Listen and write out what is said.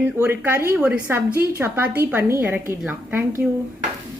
ஒரு கறி, ஒரு சப்ஜி, சப்பாத்தி பண்ணி இறக்கிடலாம். Thank you.